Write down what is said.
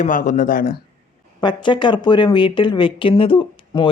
ാകുന്നതാണ്. പച്ചക്കർപ്പൂരം വീട്ടിൽ വയ്ക്കുന്നത്.